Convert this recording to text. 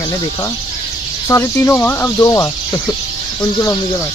मैंने देखा सारे तीनों वहाँ, अब दो वहाँ उनकी मम्मी के पास।